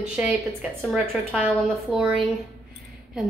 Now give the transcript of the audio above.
Shape. It's got some retro tile on the flooring, and